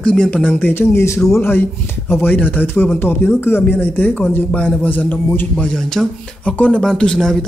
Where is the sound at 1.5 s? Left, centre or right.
Left.